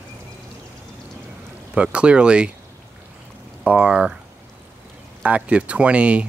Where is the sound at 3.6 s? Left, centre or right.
Centre.